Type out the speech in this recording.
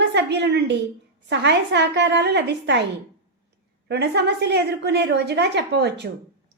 సభ్యుల నుండి సహాయ సహకారాలు లభిస్తాయి. రుణ సమస్యలు ఎదుర్కొనే రోజుగా చెప్పవచ్చు.